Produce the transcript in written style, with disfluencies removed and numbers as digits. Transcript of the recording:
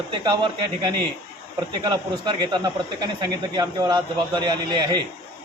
प्रत्येकावर त्या ठिकाणी प्रत्येकाला पुरस्कार घेताना प्रत्येकाने सांगितलं की आमच्यावर आज जबाबदारी आलेली आहे.